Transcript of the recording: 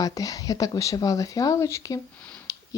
Я так вишивала фіалочки.